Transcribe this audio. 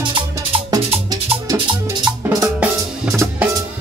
(no speech)